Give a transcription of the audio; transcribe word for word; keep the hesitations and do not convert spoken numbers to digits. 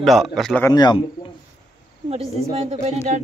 Da, kasla kanyam. What is this man to?